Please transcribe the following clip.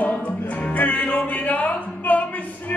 Iluminando mi.